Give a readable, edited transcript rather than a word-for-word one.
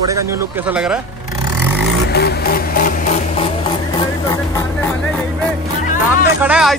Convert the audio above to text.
घोड़े का new look कैसा लग रहा है? सामने खड़ा है।